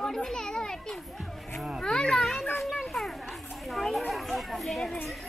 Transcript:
ఏదో పెట్టింది. లయన్ ఉందంట.